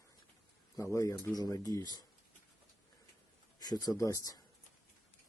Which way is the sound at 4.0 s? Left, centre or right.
Left.